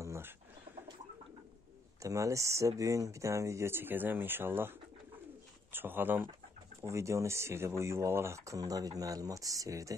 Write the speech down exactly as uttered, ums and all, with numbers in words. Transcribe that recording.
Deməli, sizə bu gün bir dənə video çəkəcəm inşallah. Çox adam bu videonu istəyirdi, bu yuvalar haqqında bir məlumat istəyirdi.